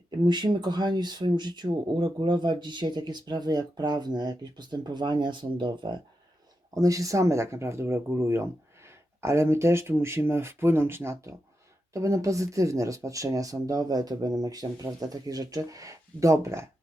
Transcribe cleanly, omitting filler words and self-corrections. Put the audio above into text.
Musimy, kochani, w swoim życiu uregulować dzisiaj takie sprawy jak prawne, jakieś postępowania sądowe. One się same tak naprawdę uregulują, ale my też tu musimy wpłynąć na to. To będą pozytywne rozpatrzenia sądowe, to będą jakieś tam, prawda, takie rzeczy dobre.